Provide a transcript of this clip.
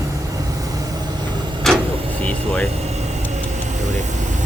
สีสวย ดูดิ